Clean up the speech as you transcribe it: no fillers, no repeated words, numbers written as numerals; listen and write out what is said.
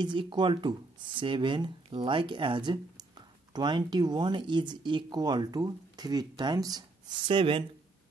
Is equal to 7, like as 21 is equal to 3 times 7.